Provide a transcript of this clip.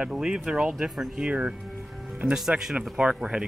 I believe they're all different here in this section of the park we're heading.